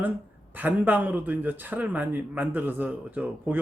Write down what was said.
단방으로도 이제 차를 많이 만들어서 복용.